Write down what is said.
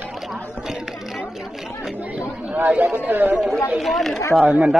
Rồi mình.